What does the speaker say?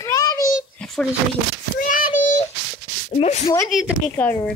Ready. What is right here? Ready. What do you think?